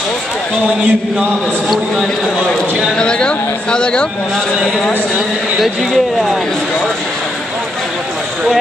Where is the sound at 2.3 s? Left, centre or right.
Centre.